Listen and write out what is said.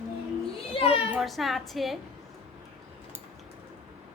ভরসা আছে।